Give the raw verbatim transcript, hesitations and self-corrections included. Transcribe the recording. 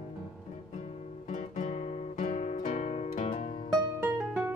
(no speech)